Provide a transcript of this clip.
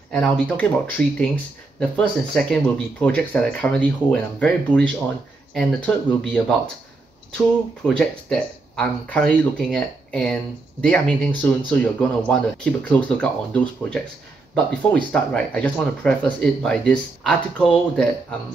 And I'll be talking about three things. The first and second will be projects that I currently hold and I'm very bullish on. And the third will be about two projects that I'm currently looking at and they are minting soon, so you're going to want to keep a close lookout on those projects. But before we start, right, I just want to preface it by this article that I'm